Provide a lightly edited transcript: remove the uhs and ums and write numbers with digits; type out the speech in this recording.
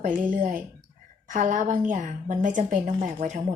ไปเรื่อยๆ ภาระบางอย่างมันไม่จำเป็นต้องแบกไว้ทั้งหมด